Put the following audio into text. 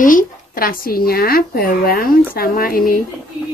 Ini terasinya, bawang sama ini.